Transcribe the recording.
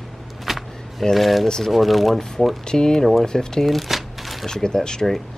And then this is order 114 or 115. I should get that straight.